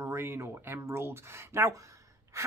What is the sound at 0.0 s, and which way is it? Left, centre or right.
Speech, right.